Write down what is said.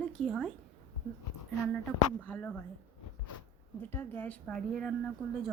কী হয়, রান্নাটা খুব ভালো হয়। যেটা গ্যাস বাড়িয়ে রান্না করলে।